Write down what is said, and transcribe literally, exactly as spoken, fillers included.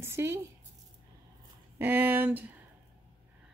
See? And